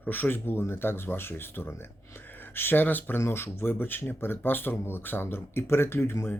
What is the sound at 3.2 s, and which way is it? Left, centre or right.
Speech, left.